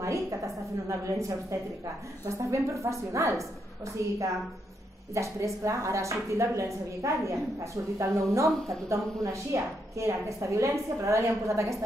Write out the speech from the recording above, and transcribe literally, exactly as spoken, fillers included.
Marit que t'està fent una violència obstètrica, t'està fent professionals. O sigui que després, clar, ara ha sortit la violència vicària, que ha sortit el nou nom que tothom coneixia, que era aquesta violència, però ara li han posat aquesta.